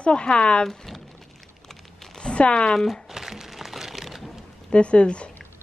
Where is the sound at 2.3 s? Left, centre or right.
Left.